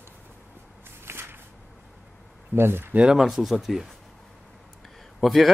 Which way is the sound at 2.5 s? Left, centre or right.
Right.